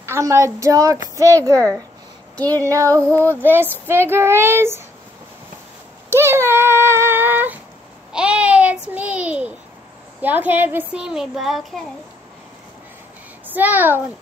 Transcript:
I'm a dark figure. Do you know who this figure is? Kayla! Hey, it's me. Y'all can't even see me, but okay. So,